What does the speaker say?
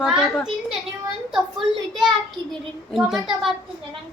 ನಾನು ತಿಂದೆ, ನೀವು ಎಂತ ಫುಲ್ ಇದೇ ಹಾಕಿದ್ದೀರಿ. ಟೊಮೆಟೊ ಬಾತ್ ತಿಂದೆ ನಂಗೆ.